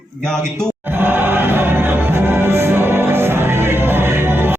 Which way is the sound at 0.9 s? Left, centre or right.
Right.